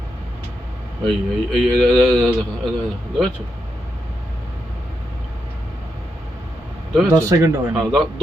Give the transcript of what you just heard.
এই এই এই দেখেছো? 10 সেকেন্ড হবে না। হ্যাঁ।